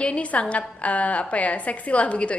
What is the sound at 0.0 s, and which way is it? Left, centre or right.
A woman's voice, left.